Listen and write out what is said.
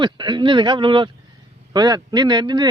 นิดหนึ่งครับลุงรถ ขออนุญาตนิดหนึ่งนิดหนึ่ง